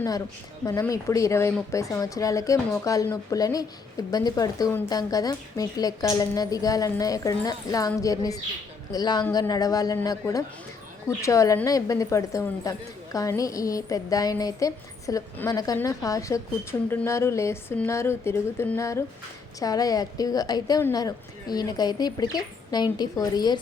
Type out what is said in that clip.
ఉన్నారు. మనం ఇప్పుడు 20-30 సంవత్సరాలకే మోకాళ్ళ నొప్పులని ఇబ్బంది పడుతూ ఉంటాం కదా. మెట్లు ఎక్కాలన్నా, దిగాలన్నా, ఎక్కడన్నా లాంగ్ జర్నీస్ లాంగ్గా నడవాలన్నా కూడా, కూర్చోవాలన్నా ఇబ్బంది పడుతూ ఉంటాం. కానీ ఈ పెద్ద ఆయన అయితే అసలు మనకన్నా ఫాస్ట్గా కూర్చుంటున్నారు, లేస్తున్నారు, తిరుగుతున్నారు, చాలా యాక్టివ్గా అయితే ఉన్నారు. ఈయనకైతే ఇప్పటికి 94 ఇయర్స్.